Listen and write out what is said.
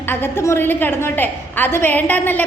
അകത്ത് മുറിയിൽ കിടന്നോട്ടെ, അത് വേണ്ടെന്നല്ലേ.